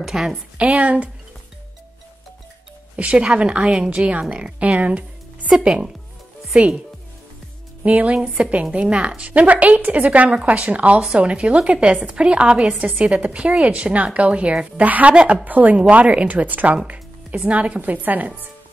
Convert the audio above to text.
Tense, and it should have an ing on there. And sipping, C. Kneeling, sipping, they match. Number 8 is a grammar question also, and if you look at this, it's pretty obvious to see that the period should not go here. The habit of pulling water into its trunk is not a complete sentence.